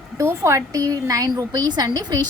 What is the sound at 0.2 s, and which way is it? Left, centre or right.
A woman's voice, right.